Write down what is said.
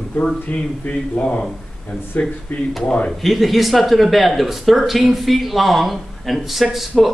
13 feet long and 6 feet wide. He slept in a bed that was 13 feet long and 6 foot.